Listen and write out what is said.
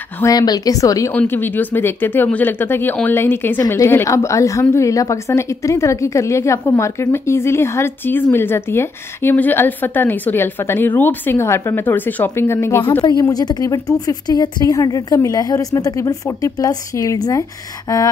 हैं बल्कि सॉरी, उनकी वीडियोस में देखते थे और मुझे लगता था कि ऑनलाइन ही कहीं से मिलते हैं। अब अल्हम्दुलिल्लाह पाकिस्तान ने इतनी तरक्की कर लिया कि आपको मार्केट में ईजिली हर चीज़ मिल जाती है। ये मुझे अल्फता नहीं, सॉरी अल्फता नहीं, रूप सिंगार पर मैं थोड़ी सी शॉपिंग करने गई थी, वहाँ पर ये मुझे तकरीबन 250 या 300 का मिला है और इसमें तकरीबन 40+ शील्ड्स हैं।